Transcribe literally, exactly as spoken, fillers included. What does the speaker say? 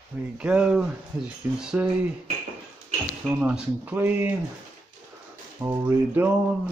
There you go, as you can see, it's all nice and clean, all redone.